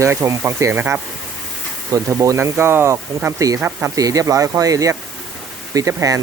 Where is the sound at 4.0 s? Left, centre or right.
Right.